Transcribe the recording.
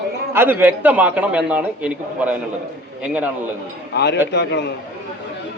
അത് വ്യക്തമാക്കണം എന്നാണ് എനിക്ക് പറയാനുള്ളത്. എങ്ങനെയാണുള്ളത്? ആര് വ്യക്തമാക്കണമെന്ന്?